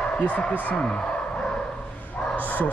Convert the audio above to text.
Jest takie same.